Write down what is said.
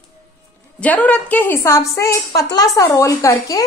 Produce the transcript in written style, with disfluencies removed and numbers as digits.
जरूरत के हिसाब से एक पतला सा रोल करके।